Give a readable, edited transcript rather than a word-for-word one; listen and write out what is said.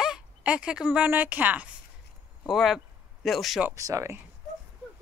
Eka can run her cafe. Or a little shop, sorry.